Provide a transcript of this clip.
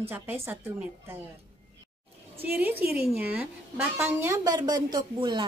Mencapai 1 meter. Ciri-cirinya, batangnya berbentuk bulat.